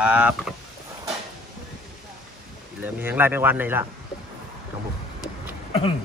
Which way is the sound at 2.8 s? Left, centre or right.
Centre.